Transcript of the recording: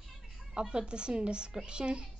I'll put this in the description.